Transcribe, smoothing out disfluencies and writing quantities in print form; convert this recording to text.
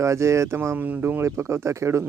આજે તમામ ડુંગળી પકવતા ખેડૂત.